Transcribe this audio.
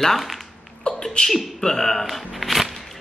La Hot Chip.